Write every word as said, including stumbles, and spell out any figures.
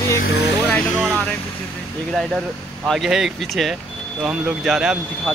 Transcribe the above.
तो दो राइडर और आ रहे हैं पीछे से, एक राइडर आगे है एक पीछे है। तो हम लोग जा रहे हैं, अब दिखा।